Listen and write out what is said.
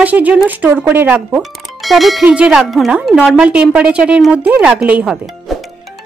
মাসের জন্য স্টোর করে রাখবো, তবে ফ্রিজে রাখবো না, নর্মাল টেম্পারেচারের মধ্যে রাখলেই হবে।